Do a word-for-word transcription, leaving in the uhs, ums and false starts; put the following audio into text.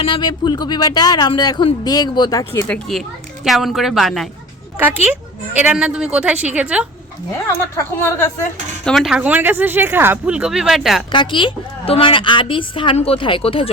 বানাবে ফুলকপি বাটা, আর আমরা এখন দেখবো তাকিয়ে তাকিয়ে কেমন করে বানায়। কাকি, এ রান্না তুমি কোথায় শিখেছো? হ্যাঁ, আমার ঠাকুমার কাছে। তোমার ঠাকুমার কাছে শেখা ফুলকপি বাটা। কাকি, তোমার আদি স্থান কোথায়, কোথায়?